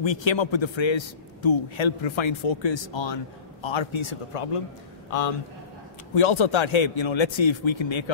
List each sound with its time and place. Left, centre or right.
0.0 s a man's voice: left
6.1 s a man's voice: left